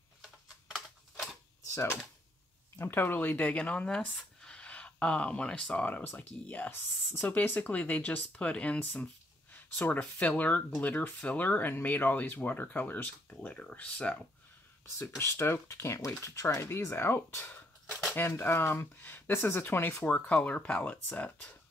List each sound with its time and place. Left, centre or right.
0.2 s typing: centre
0.8 s a sound: centre
1.7 s speech: left; by 8.7 s centre
10.1 s speech: left
15.0 s speech: left
20.1 s speech: centre